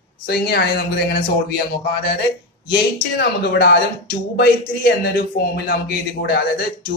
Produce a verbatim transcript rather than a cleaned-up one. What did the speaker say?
So ഇങ്ങനെയാണെങ്കിൽ നമുക്ക് എങ്ങനെ സോൾവ് ചെയ്യാൻ നോക്കാം. അതായത് എയ്റ്റിന് നമുക്ക് ഇവിടെ ആദ്യം to by three എന്നൊരു ഫോമിൽ നമുക്ക് എഴുതി കൂടെ, അതായത് ടു.